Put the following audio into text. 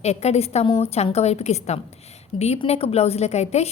ఎక్కడ ఇస్తాము? చంక వైపుకి ఇస్తాం. Deep neck బ్లౌజులకైతే.